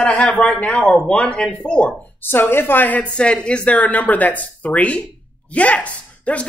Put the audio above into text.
That I have right now are 1 and 4. So if I had said, is there a number that's 3? Yes. There's